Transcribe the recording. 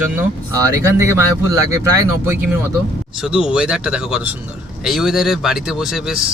জন্য। আর এখান থেকে মায়াপুর লাগবে প্রায় 90 কিমির মতো। শুধু ওয়েদারটা দেখো কত সুন্দর। এই ওয়েদারে বাড়িতে বসে বেশ।